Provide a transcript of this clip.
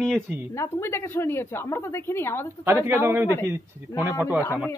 নিয়েছি। না, তুমি দেখে শুনে নিয়েছো, আমরা তো দেখিনি, আমাদের তো। আচ্ছা ঠিক আছে, তোমাকে আমি দেখিয়ে দিচ্ছি, ফোনে ফটো আছে আমার।